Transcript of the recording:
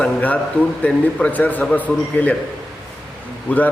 संघातून त्यांनी प्रचारसभा सुरू केल्यात.